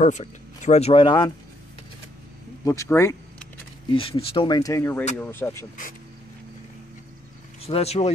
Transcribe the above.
Perfect. Threads right on. Looks great. You can still maintain your radio reception. So that's really